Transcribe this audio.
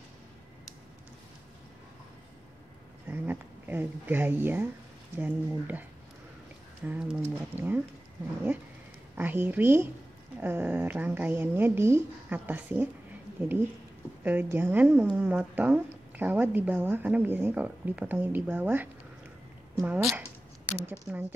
Sangat gaya dan mudah membuatnya. Nah ya, akhiri rangkaiannya di atas ya. Jadi jangan memotong kawat di bawah, karena biasanya kalau dipotongnya di bawah malah nancep-nancep.